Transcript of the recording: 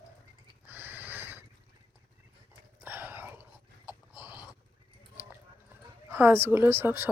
হাঁসগুলো সব।